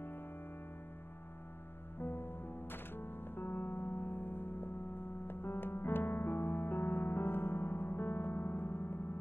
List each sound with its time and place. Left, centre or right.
2.0 s music: left